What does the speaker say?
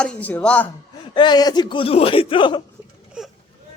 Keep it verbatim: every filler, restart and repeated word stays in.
છે, વાહ. એ અહીંયાથી કૂદવું હોય તો.